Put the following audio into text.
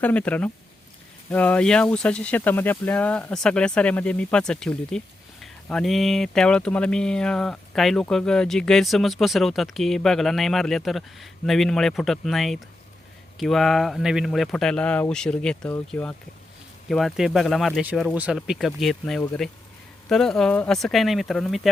नमस्कार मित्रांनो, या ऊसाच्या शेतामध्ये आपल्या सगळ्या साऱ्यामध्ये मी पाचट ठेवली होती आणि त्यावेळेला तुम्हाला मी काही लोक जी गैरसमज पसरवतात की बगला नाही मारल्या तर नवीन मुळे फुटत नाहीत किंवा नवीन मुळे फुटायला उशीर घेतो किंवा किंवा ते बगला मारल्याशिवाय ऊसाला पिकअप घेत नाही वगैरे, तर असं काही नाही मित्रांनो. मी त्या